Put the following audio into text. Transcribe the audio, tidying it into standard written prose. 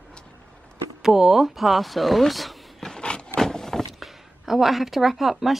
Four parcels are what I have to wrap up my